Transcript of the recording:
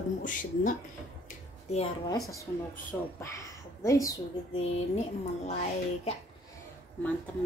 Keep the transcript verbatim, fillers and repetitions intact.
U shidna, diyaar waaye. Saasuu noogu soo baxday suugadeeni malaayga maanta.